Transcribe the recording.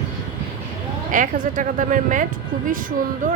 1000 টাকা দামের ম্যাট, খুবই সুন্দর।